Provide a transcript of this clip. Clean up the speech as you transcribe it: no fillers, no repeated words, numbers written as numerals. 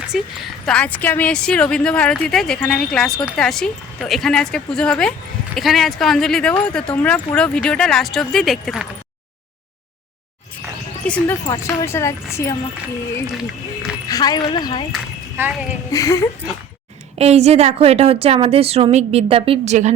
তো আজকে আমি এসেছি রবীন্দ্র ভারতীতে, যেখানে আমি ক্লাস করতে আসি। তো এখানে আজকে পুজো হবে, এখানে আজকে অঞ্জলি দেবো। তো তোমরা পুরো ভিডিওটা লাস্ট অবধি দেখতে থাকো। কি সুন্দর ফর্সা ফর্সা লাগছে আমাকে। হাই বলো, হাই হাই। এই যে দেখো, এটা হচ্ছে আমাদের শ্রমিক বিদ্যাপীঠ, যেখানে।